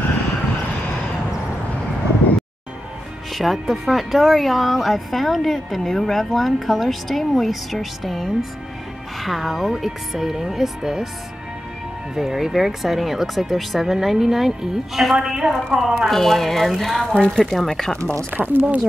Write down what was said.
Shut the front door, y'all. I found it. The new Revlon Colorstay Moisture Stains. How exciting is this? Very, very exciting. It looks like they're $7.99 each. And let me put down my cotton balls. Cotton balls are